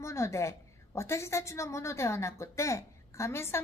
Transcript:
もので、私たちのものではなくて、神様。